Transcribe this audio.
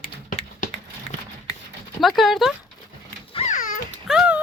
Bak Arda.